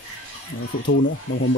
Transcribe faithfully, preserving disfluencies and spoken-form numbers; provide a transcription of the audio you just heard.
Đấy, phụ thu nữa, đồng hồ.